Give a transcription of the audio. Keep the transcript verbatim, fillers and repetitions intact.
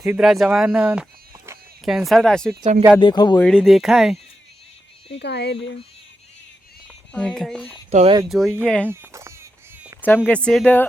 થીદરા જવાના કેન્સલ રાખ્યું, ચમ કે આ દેખો બોયડી દેખાય. તો હવે જોઈએ, ચમ કે સીડ.